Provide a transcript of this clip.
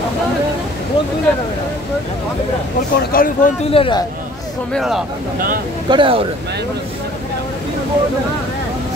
Phone तू ले रहा है और कौन कालू फोन तू ले रहा है? कमे वाला कड़े और।